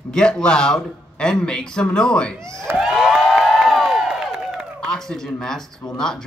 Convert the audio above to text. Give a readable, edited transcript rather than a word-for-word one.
Get loud and make some noise. Oxygen masks will not